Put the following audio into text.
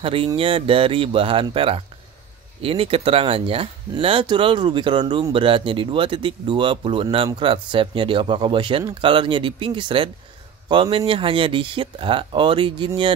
Ringnya dari bahan perak. Ini keterangannya, natural ruby corundum, beratnya di 2.26 karat, shape-nya di oval cabochon, colornya di pinkish red, komennya hanya di hit A, originnya